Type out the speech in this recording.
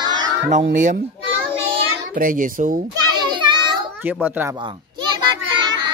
ក្នុងនាមព្រះយេស៊ូវជាបុត្រាព្រះអង្គ។